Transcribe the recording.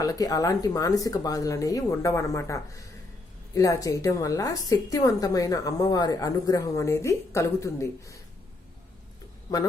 వాళ్ళకి అలాంటి మానసిక బాధలు అనేవి ఉండవన్నమాట. ఇలా చేయటం వల్ల శక్తివంతమైన అమ్మవారి అనుగ్రహం అనేది కలుగుతుంది. మనం.